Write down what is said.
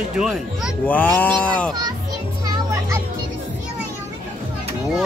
You doing? Wow. Tower up to the ceiling and we can climb.